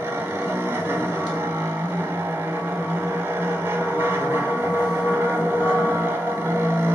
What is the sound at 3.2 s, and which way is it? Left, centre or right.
Vehicle, right.